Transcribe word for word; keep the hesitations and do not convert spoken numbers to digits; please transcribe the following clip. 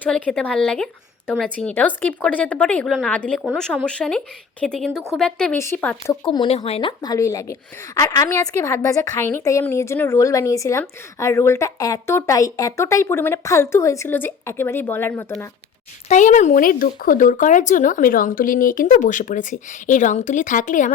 হলে খেতে ভালো লাগে। তোমরা চিনিটাও স্কিপ করে যেতে পারো, এগুলো না দিলে কোনো সমস্যা নেই, খেতে কিন্তু খুব একটা বেশি পার্থক্য মনে হয় না, ভালোই লাগে। আর আমি আজকে ভাত ভাজা খাইনি, তাই আমি নিজের জন্য রোল বানিয়েছিলাম। আর রোলটা এতটাই এতটাই পরিমাণে ফালতু হয়েছিল যে একেবারেই বলার মতো না। তাই আমার মনের দুঃখ দূর করার জন্য আমি রং তুলি নিয়ে কিন্তু বসে পড়েছি। এই রং তুলি থাকলে আমার।